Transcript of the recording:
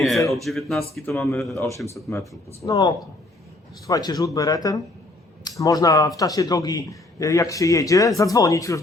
Nie, od 19 to mamy 800 metrów dosłownie. No, słuchajcie, rzut beretem. Można w czasie drogi, jak się jedzie, zadzwonić już.